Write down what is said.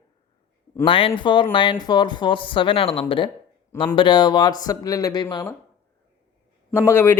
949447 ആണ് number. Number വാട്സപ്പിൽ ലഭ്യമാണ്. നമുക്ക് വീഡിയോ.